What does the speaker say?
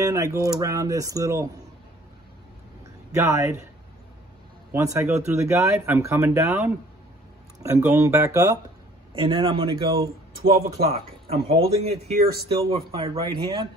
And I go around this little guide. Once I go through the guide, I'm coming down, I'm going back up, and then I'm gonna go 12 o'clock. I'm holding it here still with my right hand.